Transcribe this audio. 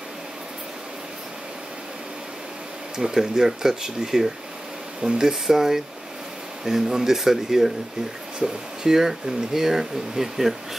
Okay, they are attached here, on this side, and on this side here and here. So here and here and here, here.